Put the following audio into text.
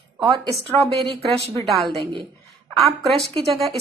और strawberry crush भी डाल देंगे। आप क्रश की जगह।